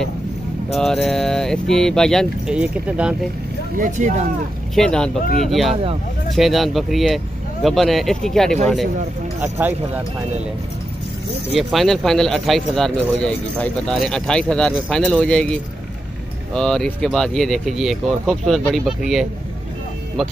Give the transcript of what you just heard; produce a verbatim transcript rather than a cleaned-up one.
और इसकी भाईजान ये कितने दांत है? ये छः दांत है। छः दांत बकरी है जी हाँ, छः दांत बकरी है, गब्बन है। इसकी क्या डिमांड है? अट्ठाईस हज़ार फाइनल है। ये फाइनल फाइनल अट्ठाईस हज़ार में हो जाएगी, भाई बता रहे हैं अट्ठाईस हज़ार में फाइनल हो जाएगी। और इसके बाद ये देखें जी एक और खूबसूरत बड़ी बकरी है।